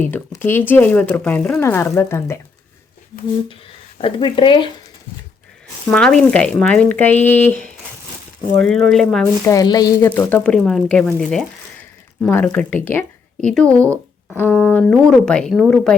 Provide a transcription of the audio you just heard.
ಇದು KG 50 ರೂಪಾಯಿ ಅಂದರು, ನಾನು ಅರ್ಧ ತಂದೆ. ಅದು ಬಿಟ್ಟರೆ ಮಾವಿನಕಾಯಿ ಒಳ್ಳೊಳ್ಳೆ ಮಾವಿನಕಾಯಿ ಎಲ್ಲ ಈಗ ತೋತಾಪುರಿ ಮಾವಿನಕಾಯಿ ಬಂದಿದೆ ಮಾರುಕಟ್ಟೆಗೆ. ಇದು 100 ರೂಪಾಯಿ, 100 ರೂಪಾಯಿ.